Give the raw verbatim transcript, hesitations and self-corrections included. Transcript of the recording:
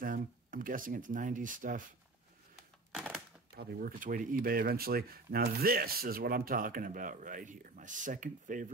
Them. I'm guessing it's nineties stuff. Probably work its way to eBay eventually. Now this is what I'm talking about right here. My second favorite.